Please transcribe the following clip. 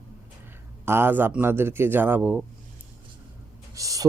আজ আপনাদেরকে জানাবো।